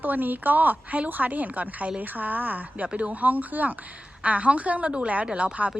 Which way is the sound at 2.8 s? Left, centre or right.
Right.